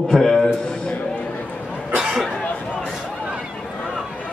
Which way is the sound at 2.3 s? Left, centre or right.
Centre.